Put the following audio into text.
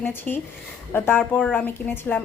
কিনেছি। তারপর আমি কিনেছিলাম।